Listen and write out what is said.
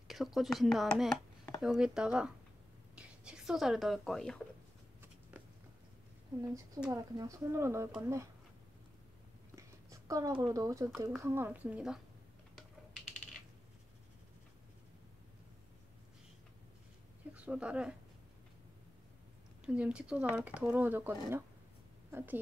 이렇게 섞어주신 다음에 여기다가 식소다를 넣을 거예요. 저는 식소다를 그냥 손으로 넣을 건데 숟가락으로 넣으셔도 되고 상관없습니다. 식소다를, 전 지금 식소다가 이렇게 더러워졌거든요. 하여튼.